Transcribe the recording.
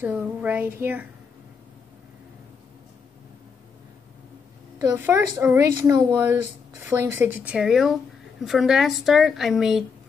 So right here. The first original was Flame Sagittario, and from that start I made